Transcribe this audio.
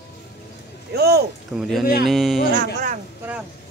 Kemudian ini.